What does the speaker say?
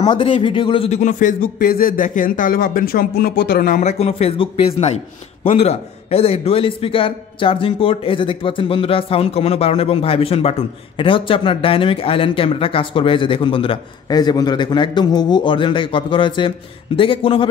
আমাদের এই ভিডিওগুলো যদি কোনো ফেসবুক পেজে দেখেন তাহলে ভাববেন সম্পূর্ণ প্রতারণা, আমরা কোনো ফেসবুক পেজ নাই। বন্ধুরা এই দেখ dual speaker, charging port, এই যে দেখতে পাচ্ছেন বন্ধুরা সাউন্ড কমানো বাড়ানো এবং ভাইব্রেশন বাটন। এটা হচ্ছে আপনার ডাইনামিক আইল্যান্ড ক্যামেরাটা কাজ করবে। এই যে দেখুন বন্ধুরা, এই যে বন্ধুরা দেখুন একদম হুবহু অরিজিনালটাকে কপি করা হয়েছে। দেখে কোনোভাবে।